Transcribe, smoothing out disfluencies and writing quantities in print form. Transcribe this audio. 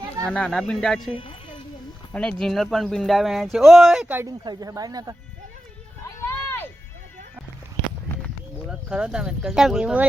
આ નાના ભીંડા છે અને જીનલ પણ ભીંડા વેણે છે. ઓય, કાઢીને ખાઈ જશે બાય ના. બોલો ખરો તમે કશું. તમે. બોલતા.